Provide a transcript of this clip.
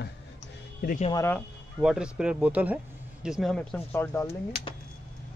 ये देखिए हमारा वाटर स्प्रेयर बोतल है जिसमें हम एप्सम सॉल्ट डाल लेंगे।